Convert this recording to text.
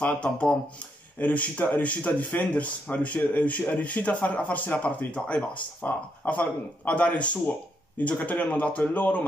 Fatta un po', è riuscita a difendersi, è riuscita a farsi la partita e basta, a dare il suo. I giocatori hanno dato il loro.